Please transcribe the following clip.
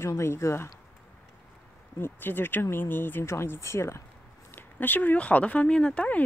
中的一个，你这就证明你已经装仪器了。那是不是有好的方面呢？当然。